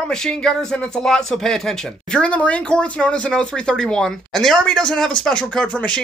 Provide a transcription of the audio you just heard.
Machine gunners, and it's a lot, so pay attention. If you're in the Marine Corps, it's known as an 0331, and the Army doesn't have a special code for machine